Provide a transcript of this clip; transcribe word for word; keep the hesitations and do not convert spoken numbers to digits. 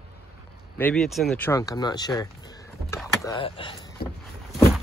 Maybe it's in the trunk, I'm not sure about that.